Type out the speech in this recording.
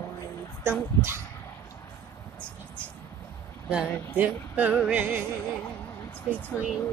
Boys don't. The difference between.